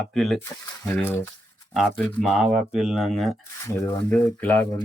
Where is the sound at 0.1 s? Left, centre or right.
Centre.